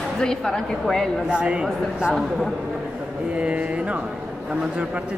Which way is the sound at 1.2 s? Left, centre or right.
Centre.